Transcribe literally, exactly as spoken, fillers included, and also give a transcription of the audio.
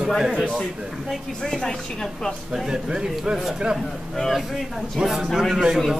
Thank you very much. Stretching across. But that very first scrum, Thank you very much. Wilson Woodray was.